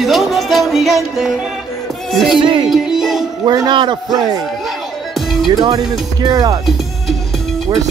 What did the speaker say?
You see, we're not afraid. You don't even scare us. We're